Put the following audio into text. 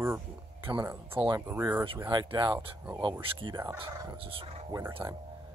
We were coming up, following up the rear as we hiked out, or well, we're skied out. It was just winter time.